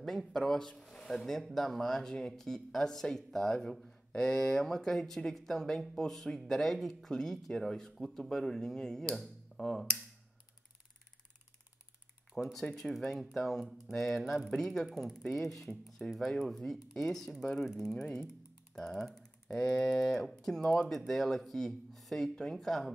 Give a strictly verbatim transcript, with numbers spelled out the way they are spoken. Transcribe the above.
Bem próximo, tá dentro da margem aqui aceitável. É uma carretilha que também possui drag clicker, ó, escuta o barulhinho aí, ó, ó. Quando você tiver então, né, na briga com o peixe, você vai ouvir esse barulhinho aí, tá? É, o knob dela aqui feito em carbono.